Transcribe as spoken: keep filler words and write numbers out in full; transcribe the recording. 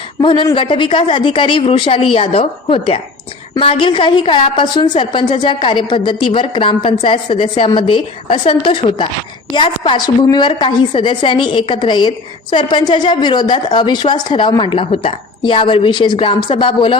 म्हणून गटविकास अधिकारी वृषाली यादव होत्या. मागील काही काळापासून सरपंचाच्या कार्यपद्धतीवर ग्रामपंचायत सदस्यांमध्ये असंतोष होता. याच पार्श्वभूमीवर काही सदस्यांनी एकत्र येत सरपंचाच्या विरोधात अविश्वास ठराव मांडला होता. यावर विशेष ग्रामसभा बोलावून.